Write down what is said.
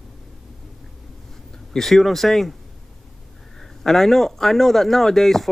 You see what I'm saying? And I know that nowadays, for